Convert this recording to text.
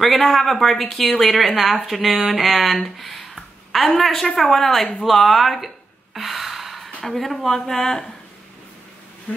We're gonna have a barbecue later in the afternoon, and I'm not sure if I wanna like vlog. Are we gonna vlog that?